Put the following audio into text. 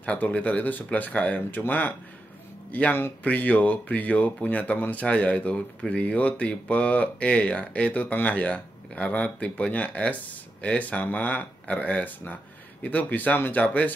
1 liter itu 11 km. Cuma yang Brio punya teman saya itu Brio tipe E ya, E itu tengah ya, karena tipenya S, E sama RS. Nah, itu bisa mencapai